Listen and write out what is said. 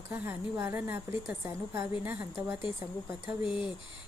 Gahanivāraṇā parittassānubhāvena hantvā tesaṃ upaddave.